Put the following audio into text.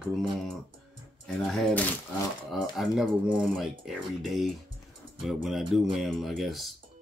Put them on, and I had them. I never wore them like every day, but when I do wear them, I guess.